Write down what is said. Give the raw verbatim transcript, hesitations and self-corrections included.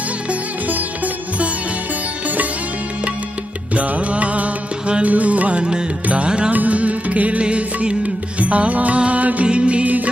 දවා හලුවන තරම් කෙලෙසින් අවාගිනි.